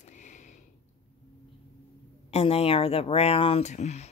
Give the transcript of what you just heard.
And they are the round.